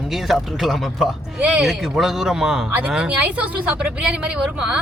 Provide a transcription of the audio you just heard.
அங்கேயே சாப்பிட்டுருக்கலாமப்பா. ஏய். இதுக்கு இவ்வளவு தூரமா? அதுக்கு நீ ஐஸ் ஹவுஸ்ல சாப்பிடுற பிரியாணி மாதிரி வருமா?